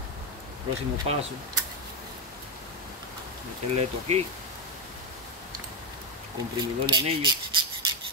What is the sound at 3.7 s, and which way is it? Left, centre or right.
Speech, right.